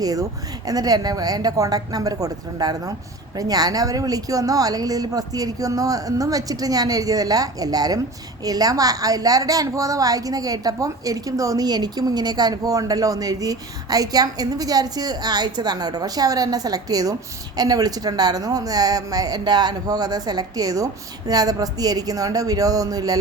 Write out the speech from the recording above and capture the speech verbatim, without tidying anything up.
ചെയ്തു. എന്നിട്ട് എന്നെ എന്റെ കോൺടാക്ട് നമ്പർ കൊടുത്തിട്ടുണ്ടായിരുന്നു. അപ്പോൾ ഞാൻ അവരെ വിളിക്കുമെന്നോ അല്ലെങ്കിൽ ഇതിൽ പ്രസിദ്ധീകരിക്കുമെന്നോ ഒന്നും വെച്ചിട്ട് ഞാൻ എഴുതിയതല്ല. എല്ലാവരും എല്ലാം എല്ലാവരുടെയും അനുഭവം വായിക്കുന്ന കേട്ടപ്പം എനിക്കും തോന്നി എനിക്കും ഇങ്ങനെയൊക്കെ അനുഭവം ഉണ്ടല്ലോ, ഒന്ന് എഴുതി അയക്കാം എന്ന് വിചാരിച്ച് അയച്ചതാണ് കേട്ടോ. പക്ഷേ അവരെന്നെ സെലക്ട് ചെയ്തു, എന്നെ വിളിച്ചിട്ടുണ്ടായിരുന്നു. എന്റെ അനുഭവ കഥ സെലക്ട് ചെയ്തു, ഇതിനകത്ത് പ്രസിദ്ധീകരിക്കുന്നതുകൊണ്ട് വിരോധമൊന്നുമില്ലല്ലോ.